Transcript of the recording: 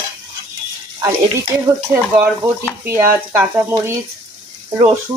আর এদিকে হচ্ছে বরবটি, পেঁয়াজ, কাঁচামরিচ, রসুন।